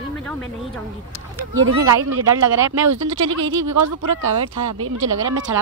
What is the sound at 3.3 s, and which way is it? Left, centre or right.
Speech, right.